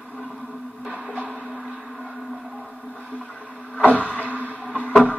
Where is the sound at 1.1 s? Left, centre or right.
Right.